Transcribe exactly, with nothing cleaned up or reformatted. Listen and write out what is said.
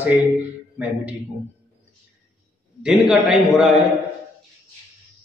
से मैं भी ठीक हूँ। दिन का टाइम हो रहा है।